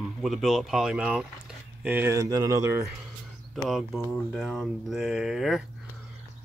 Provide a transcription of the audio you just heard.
With a billet poly mount, and then another dog bone down there.